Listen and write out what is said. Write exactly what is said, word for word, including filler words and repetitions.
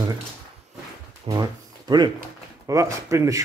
All right, brilliant. Well, that's been the